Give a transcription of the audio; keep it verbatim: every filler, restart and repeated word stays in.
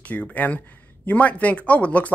Cube. And you might think, oh, it looks